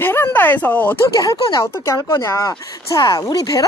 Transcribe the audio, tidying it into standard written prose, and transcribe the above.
베란다에서 어떻게 할 거냐, 어떻게 할 거냐. 자, 우리 베란다.